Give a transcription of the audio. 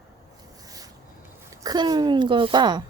큰 거가.